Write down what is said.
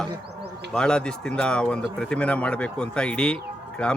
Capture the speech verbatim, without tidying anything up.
ಭಾಳ ದಿವಸದಿಂದ ಒಂದು ಪ್ರತಿಮೆನ ಮಾಡಬೇಕು ಅಂತ ಇಡೀ ಗ್ರಾಮ.